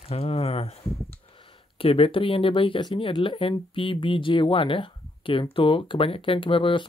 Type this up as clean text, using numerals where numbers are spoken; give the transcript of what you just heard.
Okey, bateri yang dia bagi kat sini adalah NP-BJ1 ya. Okey, untuk kebanyakan kamera.